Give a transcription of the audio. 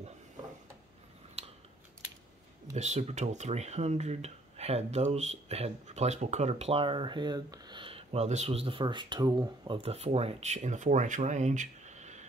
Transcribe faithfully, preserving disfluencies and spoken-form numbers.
This Super Tool three hundred had those, had replaceable cutter plier head. Well, this was the first tool of the four inch, in the four inch range.